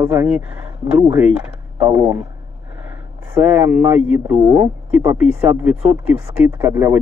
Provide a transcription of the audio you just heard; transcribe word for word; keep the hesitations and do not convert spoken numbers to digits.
Другий талон. Це на їду, типа п'ятдесят відсотків скидка для.